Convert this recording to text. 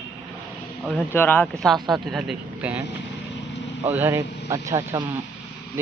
और उधर चौराहा के साथ साथ इधर देख सकते हैं और उधर एक अच्छा अच्छा।